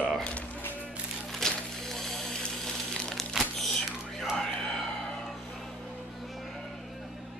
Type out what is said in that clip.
Let's see what we got.